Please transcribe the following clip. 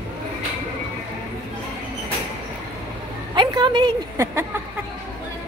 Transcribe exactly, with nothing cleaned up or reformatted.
I'm coming!